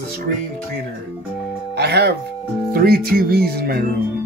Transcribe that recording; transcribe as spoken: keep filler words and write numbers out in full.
The screen cleaner. I have three T Vs in my room.